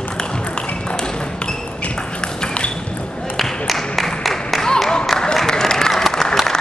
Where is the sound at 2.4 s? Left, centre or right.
Left.